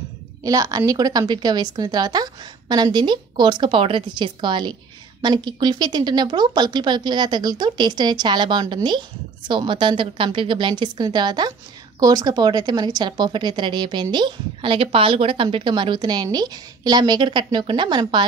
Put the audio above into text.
ఇలా అన్నీ కూడా కంప్లీట్గా వేసుకున్న తర్వాత మనం దీన్ని కోర్స్గా పౌడర్ అయితే చేసుకోవాలి. మనకి కుల్ఫీ తింటున్నప్పుడు పలుకులు పలుకులుగా తగులుతూ టేస్ట్ అనేది చాలా బాగుంటుంది. సో మొత్తం అంతా కంప్లీట్గా బ్లెండ్ చేసుకున్న తర్వాత కోర్స్గా పౌడర్ అయితే మనకి చాలా పర్ఫెక్ట్గా అయితే రెడీ అయిపోయింది. అలాగే పాలు కూడా కంప్లీట్గా మరుగుతున్నాయండి. ఇలా మేగడ కట్టనివ్వకుండా మనం పాలు